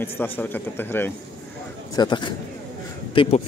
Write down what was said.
Від 145 гривень. Це так, типу.